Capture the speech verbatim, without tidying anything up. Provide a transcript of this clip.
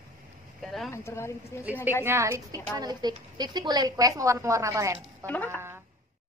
Sekarang hancur kali lipstiknya, lipstiknya, lipstik mana lipstik? Lipstik boleh request mau warna, warna apa, Hen? Warna.